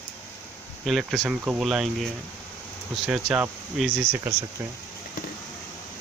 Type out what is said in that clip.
Electrician को बुलाएंगे, उससे अच्छा आप इजी से कर सकते हैं।